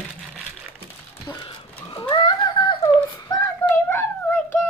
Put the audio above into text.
Wow, sparkly rainbow again.